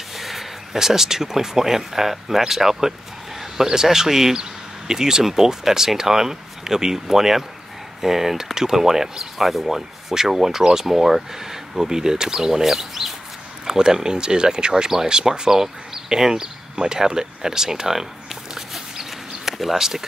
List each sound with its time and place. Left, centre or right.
0.1 s a sound: centre
0.7 s speech: centre
13.7 s speech: right
14.7 s speech: centre
18.5 s dog: centre
19.6 s speech: centre